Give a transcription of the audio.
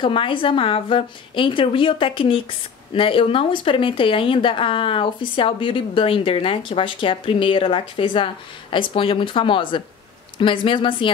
Que eu mais amava entre Real Techniques, né? Eu não experimentei ainda a Oficial Beauty Blender, né? Que eu acho que é a primeira lá que fez a esponja muito famosa. Mas mesmo assim,